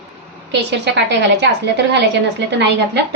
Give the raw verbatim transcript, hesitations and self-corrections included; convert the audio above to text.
केशरच्या काट्या घालायच्या, असल्या तर घालायच्या, नसल्या तर नाही घातल्या.